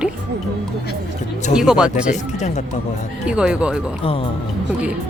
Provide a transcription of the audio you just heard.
저기가 이거 맞지? 내가 스키장 갔다고 한. 이거. 어. 여기.